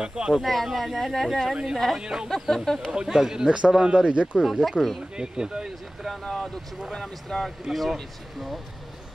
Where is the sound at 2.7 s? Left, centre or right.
Centre.